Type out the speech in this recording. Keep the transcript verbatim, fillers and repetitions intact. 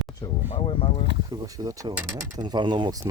Zaczęło. Małe, małe. Chyba się zaczęło, nie? Ten walnął mocno.